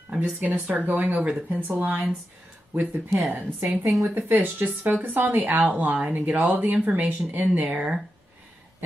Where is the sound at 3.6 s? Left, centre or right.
Centre.